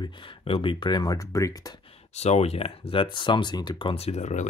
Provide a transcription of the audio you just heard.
will be pretty much bricked. So yeah, that's something to consider really.